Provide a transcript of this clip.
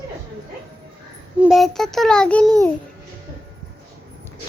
ব্যথা তো লাগেনি।